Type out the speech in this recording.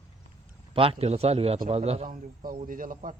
पहाटेला चालू आहे आता बाजार. उद्याच्याला पाठ.